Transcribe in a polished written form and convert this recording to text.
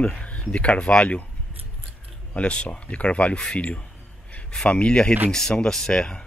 De Carvalho. Olha só, de Carvalho Filho. Família Redenção da Serra.